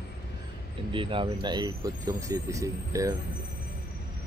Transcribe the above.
Hindi namin naikot yung city center.